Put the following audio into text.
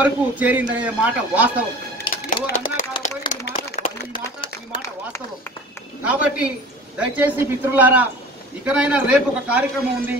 వరకు చేరిందనే మాట వాస్తవం. ఎవరన్నా కాకపోయినా ఈ మాట వాస్తవం. కాబట్టి దయచేసి మిత్రులారా, ఇకనైనా రేపు ఒక కార్యక్రమం ఉంది.